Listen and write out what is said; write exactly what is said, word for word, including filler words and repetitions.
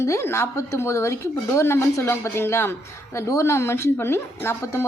நாற்பத்தொம்போது வரைக்கும் இப்போ டோர் நம்பர்னு சொல்லுவாங்க பார்த்தீங்களா, அந்த door number mention பண்ணி நாற்பத்தொம்போது.